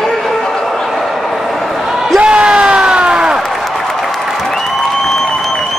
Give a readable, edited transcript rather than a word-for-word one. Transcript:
Yeah!